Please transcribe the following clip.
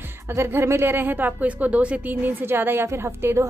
अगर घर में ले रहे हैं तो आपको इसको 2 से 3 दिन से ज़्यादा या फिर हफ्ते 2